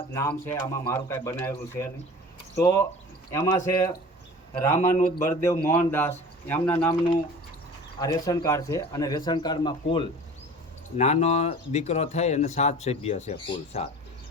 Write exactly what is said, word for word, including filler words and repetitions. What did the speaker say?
નામ છે, આમાં મારું કાંઈ બનાવેલું છે નહીં. તો એમાં છે રામાનુજ બળદેવ મોહનદાસ, એમના નામનું આ રેશન કાર્ડ છે. અને રેશન કાર્ડમાં કુલ નાનો દીકરો થઈ અને સાત સભ્ય છે, કુલ સાત.